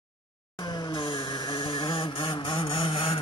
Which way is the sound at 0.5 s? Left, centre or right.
Left.